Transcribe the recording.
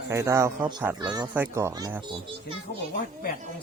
ไข่ดาวข้าวผัดแล้วก็ไส้กรอกนะครับผม เห็นเขาบอกว่า8 อง